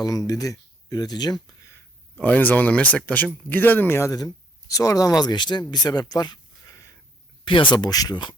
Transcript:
Dedi üreticim. Aynı zamanda meslektaşım. Gidelim ya dedim. Sonradan vazgeçti. Bir sebep var. Piyasa boşluğu.